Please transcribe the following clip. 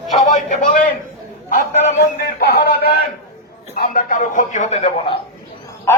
সবাইকে বলেন, আপনারা মন্দির পাহারা দেন, আমরা কারো ক্ষতি হতে দেব না।